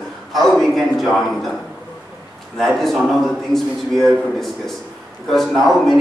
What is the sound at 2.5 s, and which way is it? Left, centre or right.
A man's voice, centre.